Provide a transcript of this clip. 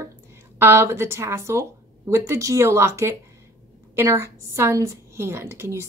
Of the tassel with the geolocket in her son's hand. Can you